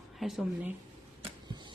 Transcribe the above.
할 수 없네.